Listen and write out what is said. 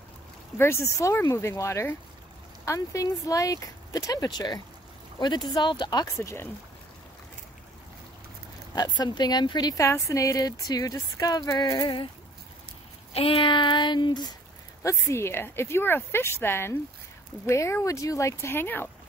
versus slower moving water on things like the temperature or the dissolved oxygen? That's something I'm pretty fascinated to discover. And let's see, if you were a fish then, where would you like to hang out?